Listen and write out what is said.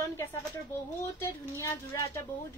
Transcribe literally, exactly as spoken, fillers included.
কেঁচা পাটৰ বহুতে ধুনীয়া যোৰা এটা, বহুত।